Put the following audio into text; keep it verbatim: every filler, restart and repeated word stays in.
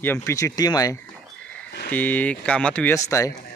M पीची team आहे, ती कामात व्यस्त आहे.